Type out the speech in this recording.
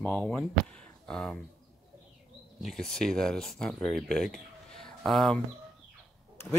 Small one. You can see that it's not very big. But